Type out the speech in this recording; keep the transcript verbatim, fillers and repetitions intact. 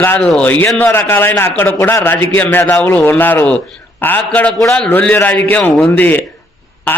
కాదు, ఎన్నో రకాలైన అక్కడ కూడా రాజకీయ మేధావులు ఉన్నారు. అక్కడ కూడా లొల్లి రాజకీయం ఉంది.